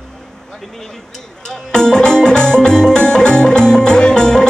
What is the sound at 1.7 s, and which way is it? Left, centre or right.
Music, centre.